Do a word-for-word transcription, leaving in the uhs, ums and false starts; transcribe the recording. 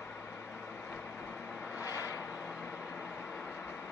(no speech)